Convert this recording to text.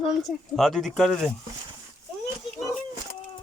Hadi dikkat edin. Gidelim.